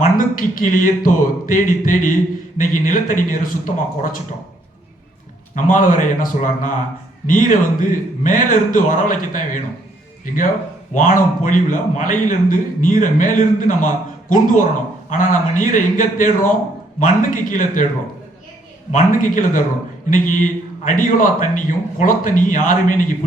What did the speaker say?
மண்ணுக்கு கீழேயே தேடி தேடி இன்னைக்கு நிலத்தடி நீரை சுத்தமாக குறைச்சிட்டோம். நம்மால் வர என்ன சொல்றாருன்னா, நீரை வந்து மேலிருந்து வரவழைக்கத்தான் வேணும். எங்க வானம் பொழிவுல மலையிலிருந்து நீரை மேலிருந்து நம்ம கொண்டு வரணும். ஆனால் நம்ம நீரை எங்கே தேடுறோம்? மண்ணுக்கு கீழே தேடுறோம். மண்ணுக்கு கீழே தேடுறோம். இன்னைக்கு அடிகுளா தண்ணியும் குளத்தண்ணியும் யாருமே இன்னைக்கு.